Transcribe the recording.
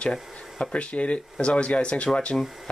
I appreciate it. As always, guys, thanks for watching.